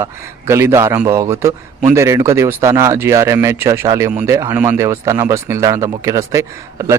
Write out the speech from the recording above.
ಗಲ್ಲಿಯಿಂದ ಆರಂಭವಾಗುತ್ತು. ಮುಂದೆ ರೇಣುಕಾ ದೇವಸ್ಥಾನ, ಜಿಆರ್ಎಂಎಚ್ ಶಾಲೆಯ ಮುಂದೆ, ಹನುಮಾನ್ ದೇವಸ್ಥಾನ, ಬಸ್ ನಿಲ್ದಾಣದ ಮುಖ್ಯ ರಸ್ತೆ.